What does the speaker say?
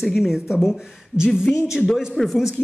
Segmento, tá bom? De 22 perfumes que